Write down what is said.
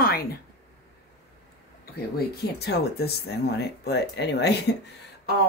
Okay, wait, can't tell with this thing on it, but anyway.